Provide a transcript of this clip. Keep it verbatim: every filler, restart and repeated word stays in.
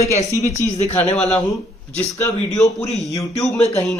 एक ऐसी भी चीज दिखाने वाला हूं जिसका वीडियो पूरी यूट्यूब में कहीं।